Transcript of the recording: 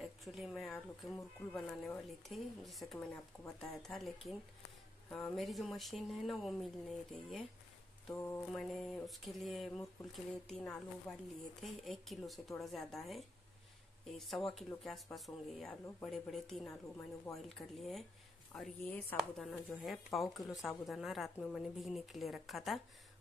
Actually मैं आलू के मुरकुल बनाने वाली थी, जैसे कि मैंने आपको बताया था, लेकिन मेरी जो मशीन है ना वो मिल नहीं रही है। तो मैंने उसके लिए मुरकुल के लिए 3 आलू उबाल लिए थे। 1 किलो से थोड़ा ज़्यादा है, ये 1.25 किलो के आसपास होंगे ये आलू। बड़े बड़े 3 आलू मैंने बॉईल कर लिए हैं। और ये साबूदाना जो है 1.25 किलो साबूदाना रात में मैंने भीगने के लिए रखा था।